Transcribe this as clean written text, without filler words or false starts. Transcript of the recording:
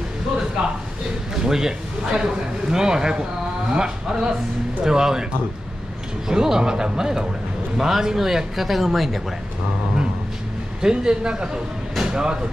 どうですか？おいしい。もう最高。うまい。ありがとうございます。塩合うね。合う。塩がまたうまいわこれ。周りの焼き方がうまいんだよこれ。うん。全然中と側と。